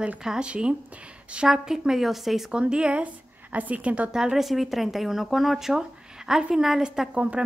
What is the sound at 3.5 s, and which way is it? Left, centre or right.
Speech, right.